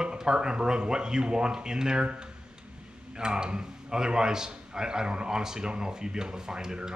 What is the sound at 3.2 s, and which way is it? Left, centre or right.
Speech, centre.